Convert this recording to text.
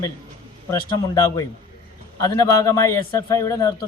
പ്രശ്നമുണ്ടാകുകയും അതിന്റെ ഭാഗമായി SFIയുടെ നേതൃത്വത്തിൽ.